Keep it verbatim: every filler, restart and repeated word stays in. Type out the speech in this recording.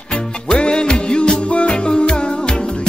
When you were around,